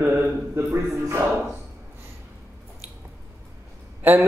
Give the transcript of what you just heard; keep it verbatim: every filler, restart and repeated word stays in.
The, the priests themselves. And